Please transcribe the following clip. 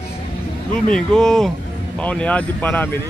Domingo, Balneário de Paramirim.